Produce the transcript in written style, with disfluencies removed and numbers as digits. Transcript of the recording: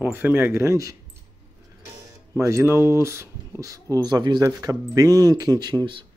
É uma fêmea grande. Imagina os ovinhos devem ficar bem quentinhos.